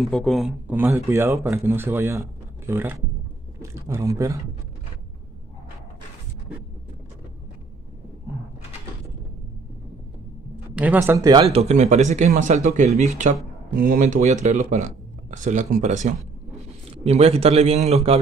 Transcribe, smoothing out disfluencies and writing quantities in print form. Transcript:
Un poco con más de cuidado para que no se vaya a quebrar, a romper. Es bastante alto, que me parece que es más alto que el Big Chap. En un momento voy a traerlo para hacer la comparación. Bien, voy a quitarle bien los cables.